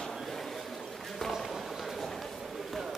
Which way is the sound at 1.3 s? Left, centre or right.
Centre.